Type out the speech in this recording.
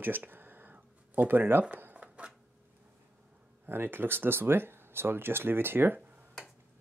Just open it up and it looks this way. So I'll just leave it here.